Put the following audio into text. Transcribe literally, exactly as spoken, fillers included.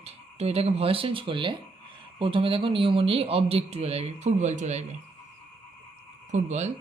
তো এটাকে voice change করলে প্রথমে দেখো নিয়ম অনুযায়ী অবজেক্ট চলে আসবে, ফুটবল চলে আসবে, ফুটবল।